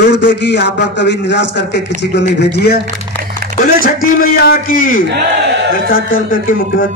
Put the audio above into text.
जरूर देगी। यहाँ पर कभी निराश करके किसी को नहीं भेजी है। बोले छठी मैया की। मेरे साथ चल करके मुख्यमंत्री।